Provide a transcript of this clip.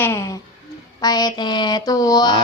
ไปแต่ตัว